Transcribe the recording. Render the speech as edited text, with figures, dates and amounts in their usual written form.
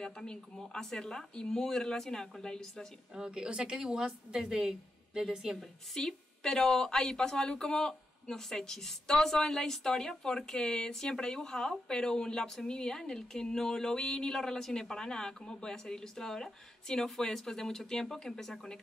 También como hacerla y muy relacionada con la ilustración. Ok, o sea que dibujas desde siempre. Sí, pero ahí pasó algo como, no sé, chistoso en la historia, porque siempre he dibujado, pero hubo un lapso en mi vida en el que no lo vi ni lo relacioné para nada como voy a ser ilustradora, sino fue después de mucho tiempo que empecé a conectar.